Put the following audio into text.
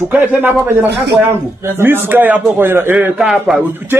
Tukae tena hapa penye nakaa kwa yangu. Mimi sikae hapo kwenye kaa hapa.